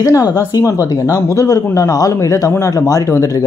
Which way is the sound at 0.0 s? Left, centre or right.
Left.